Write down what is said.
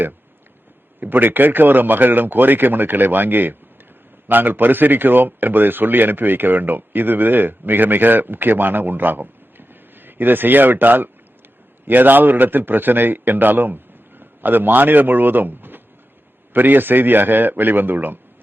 இப்படி கேட்க வரும் மக்களிடம் கோரிக்கை மனுக்களை வாங்கி நாங்கள் பரிசீலிக்கிறோம் என்பதை சொல்லி அனுப்பி வைக்க வேண்டும். இது மிக மிக முக்கியமான ஒன்றாகும். இதை செய்யாவிட்டால் ஏதாவது ஒரு இடத்தில் பிரச்சனை என்றாலும் அது மாநிலம் முழுவதும் பெரிய செய்தியாக வெளிவந்துவிடும்.